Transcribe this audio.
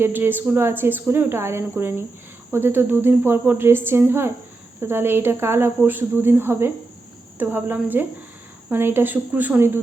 ড্রেসগুলো আছে স্কুলে ওটা আয়রন করে নিই। ওদের তো দুদিন পর পর ড্রেস চেঞ্জ হয়, তো তাহলে এটা কাল আর পরশু দুদিন হবে। তো ভাবলাম যে মানে এটা শুক্র শনি।